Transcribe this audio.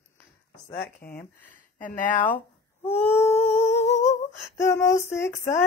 So that came. And now, ooh, the most exciting.